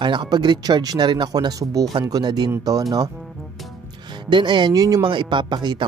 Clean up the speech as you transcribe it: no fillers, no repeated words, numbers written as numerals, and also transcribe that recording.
Nakapag-recharge na rin ako, nasubukan ko na din to, no? Then ayan, yun yung mga ipapakita.